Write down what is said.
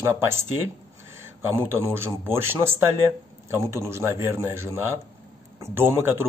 Постель, кому-то нужен борщ на столе, кому-то нужна верная жена дома, которая